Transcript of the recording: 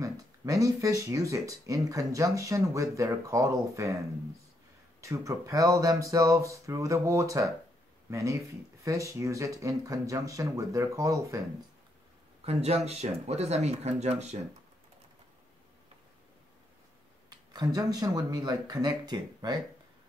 Many fish use it in conjunction with their caudal fins to propel themselves through the water. Many fish use it in conjunction with their caudal fins. Conjunction. What does that mean, conjunction? Conjunction would mean like connected, right?